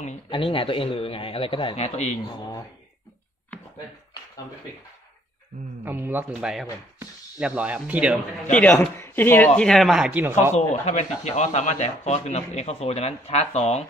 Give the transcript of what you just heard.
นี้ อันนี้หงายตัวเองหรือหงายอะไรก็ได้ หงายตัวเอง อ๋อ เอามุมล็อกหนึ่งใบครับผม เรียบร้อยครับ ที่เดิม ที่เดิม ที่ทำมาหากินของเขา เข้า soul ถ้าเป็นติด Chaos สามารถจ่าย cost คือนำตัวเองเข้า soul จากนั้นชาร์จสอง